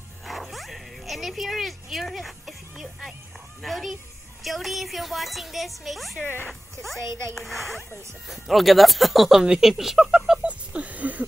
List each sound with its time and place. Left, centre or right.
0.2 s dog: centre
3.6 s a woman's voice: centre
10.4 s a sound: right